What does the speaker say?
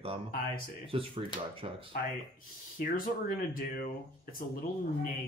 Them. I see. So it's free drive checks. Here's what we're gonna do. It's a little